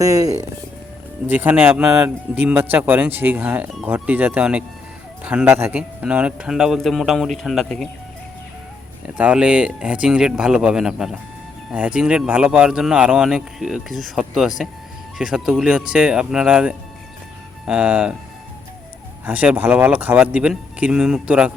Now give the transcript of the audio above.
যেখানে আপনারা ডিম বাচ্চা করেন সেই ঘরটি যাতে অনেক ঠান্ডা থাকে, মানে অনেক ঠান্ডা বলতে মোটামুটি ঠান্ডা থাকে, তাহলে হ্যাচিং রেট ভালো পাবেন আপনারা। হ্যাচিং রেট ভালো পাওয়ার জন্য আরও অনেক কিছু শর্ত আছে। সে শর্তগুলি হচ্ছে আপনারা হাঁসের ভালো ভালো খাবার দিবেন, কৃমিমুক্ত।